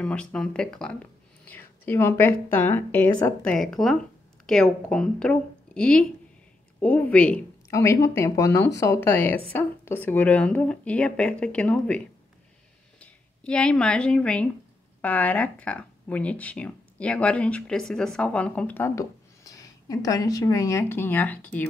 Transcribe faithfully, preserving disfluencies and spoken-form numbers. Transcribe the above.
Mostrar um teclado. Vocês vão apertar essa tecla, que é o control e o V ao mesmo tempo, ó, não solta essa, tô segurando e aperta aqui no V. E a imagem vem para cá, bonitinho. E agora a gente precisa salvar no computador. Então, a gente vem aqui em arquivo.